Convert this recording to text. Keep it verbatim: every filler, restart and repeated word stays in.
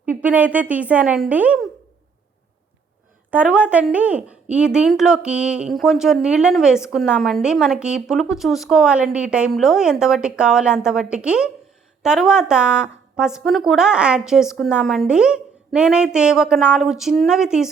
పిప్పినైతే తీసానండి. తరువాత అండి ఈ దీంట్లోకి ఇంకొంచెం నీళ్ళను వేసుకుందామండి. మనకి పులుపు చూసుకోవాలండి ఈ టైంలో, ఎంత వట్టికి కావాలో అంత వట్టికి. తరువాత పసుపును కూడా యాడ్ చేసుకుందామండి. నేనైతే ఒక నాలుగు చిన్నవి తీసుకు.